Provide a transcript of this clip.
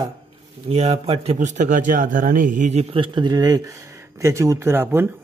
या पाठ्यपुस्तकाच्या आधाराने हे जे प्रश्न दिलेले आहेत त्याची उत्तर आपण.